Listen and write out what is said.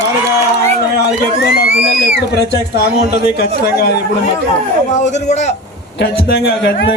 వాళ్ళకి ఎప్పుడు నా గుండెల్లో ఎప్పుడు ప్రత్యేక స్థానం ఉంటుంది. ఖచ్చితంగా అది ఎప్పుడు మర్చిపోను. ఖచ్చితంగా ఖచ్చితంగా.